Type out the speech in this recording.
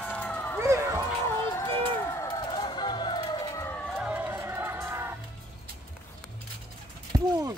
One.